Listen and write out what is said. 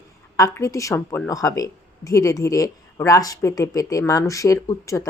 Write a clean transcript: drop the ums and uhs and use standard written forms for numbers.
আকৃতি সম্পন্ন হবে। ধীরে ধীরে হ্রাস পেতে পেতে মানুষের উচ্চতা।